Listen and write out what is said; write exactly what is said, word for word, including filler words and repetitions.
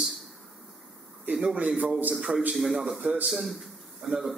It normally involves approaching another person, another.